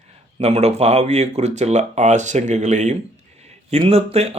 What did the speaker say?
നമ്മുടെ ഭാവിയെക്കുറിച്ചുള്ള ആശങ്കകളെയും ഇന്നത്തെ